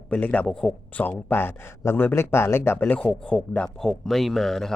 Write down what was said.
เป็นเลขดับ6 6 2 8 หลักหน่วยเป็นเลข 8 เลขดับเป็นเลข 6 6 ดับ 6 ไม่มานะครับ